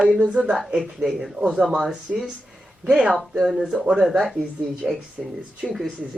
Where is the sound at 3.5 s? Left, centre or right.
Centre.